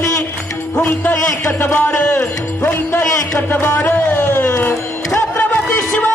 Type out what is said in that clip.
घुमत एकच बार, घुमत एकच बार. छत्रपती शिवा.